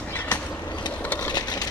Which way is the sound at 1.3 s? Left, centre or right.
Left.